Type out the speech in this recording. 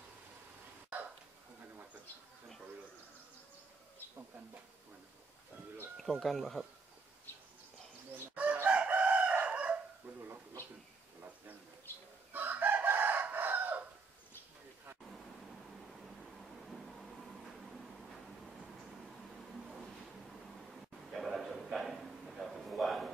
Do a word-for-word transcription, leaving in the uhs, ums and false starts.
ป้องกันจังหวัดท่านปวิโรจน์ ป้องกันบอก ป้องกันบ่ครับ ไม่รู้ล็อกล็อกขึ้นรัดยัง จากประชาชนกันนะครับเมื่อวาน